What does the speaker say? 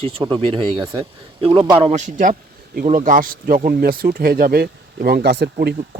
ছোট বের হয়ে গেছে। এগুলো 12 মাসি জাত। এগুলো গাছ যখন ম্যাচিউর হয়ে যাবে এবং গাছের পরিপক্ক।